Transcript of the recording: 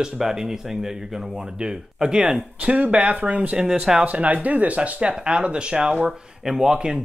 Just about anything that you're going to want to do. Again, two bathrooms in this house, and I do this, I step out of the shower and walk in.